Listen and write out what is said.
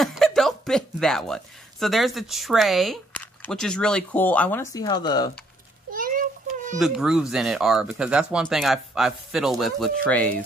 Don't bend that one. So there's the tray, which is really cool. I want to see how the grooves in it are, because that's one thing I fiddle with trays.